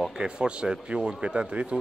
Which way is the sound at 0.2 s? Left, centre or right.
Right.